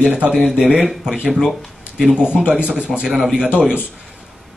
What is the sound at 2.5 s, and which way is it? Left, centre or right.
Speech, right.